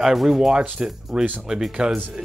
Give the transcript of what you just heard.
I rewatched it recently because